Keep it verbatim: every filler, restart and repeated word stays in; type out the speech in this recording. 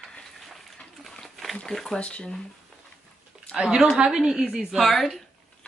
Good question. Uh, you don't have any easies left. Hard?